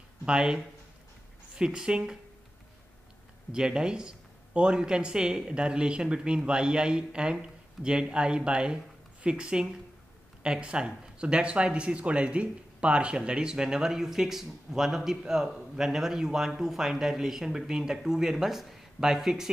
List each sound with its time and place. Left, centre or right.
0.2 s speech: centre
3.5 s speech: centre